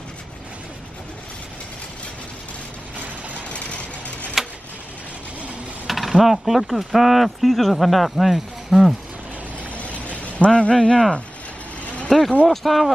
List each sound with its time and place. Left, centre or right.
3.4 s vehicle: left
5.9 s speech: centre
9.8 s a sound: left
10.7 s speech: left
11.8 s vehicle: left
12.1 s speech: centre